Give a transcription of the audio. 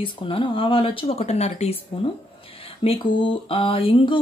తీసుకున్నాను. ఆవాలు వచ్చి 1.5 టీ స్పూను. మీకు ఇంగు.